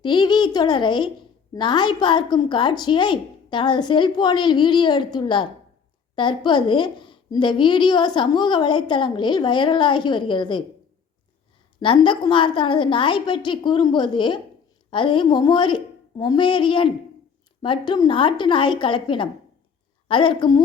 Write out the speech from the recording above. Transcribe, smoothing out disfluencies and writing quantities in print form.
TV தொடரை நாய் பார்க்கும் காட்சியை தனது செல்போனில் வீடியோ எடுத்துள்ளார். தற்போது இந்த வீடியோ சமூக வலைத்தளங்களில் வைரலாகி வருகிறது. நந்தகுமார் தனது நாய் பற்றி கூறும்போது, அது பொமேரியன் மற்றும் நாட்டு நாய் கலப்பினம். அதற்கு.